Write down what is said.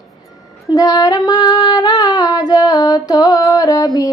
धर्मराज थोर.